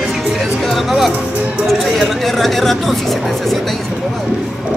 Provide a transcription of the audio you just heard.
Es que ustedes quedaron abajo. Chucha, y el ratón sí se necesita ahí, esa huevada.